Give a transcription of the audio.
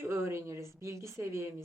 Öğreniriz, bilgi seviyemiz.